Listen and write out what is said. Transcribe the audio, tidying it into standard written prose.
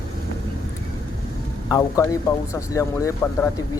अवकाळी पाऊस असल्यामुळे 15 ते 20.